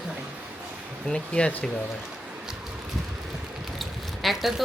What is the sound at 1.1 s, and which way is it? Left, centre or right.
Speech, centre.